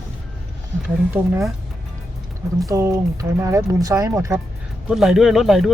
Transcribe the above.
ถอยตรงๆนะ ถอยตรงๆ ถอยมาแล้วหมุนซ้ายให้หมดครับ รถไหลด้วย รถไหลด้วย